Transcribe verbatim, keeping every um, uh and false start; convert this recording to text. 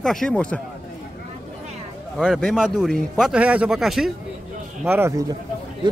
Abacaxi, moça? Olha, bem madurinho. Quatro reais o abacaxi? Maravilha. E o